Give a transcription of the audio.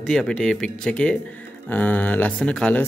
අපිට මේ පික්චර් එකේ ලස්සන කලර්ස්.